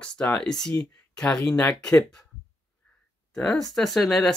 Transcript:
Da ist sie, Carina Kipp. Das ist ja, ne, das.